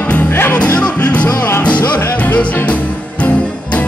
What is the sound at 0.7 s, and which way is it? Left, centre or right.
Music, left.